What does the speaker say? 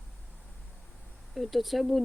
То це буде.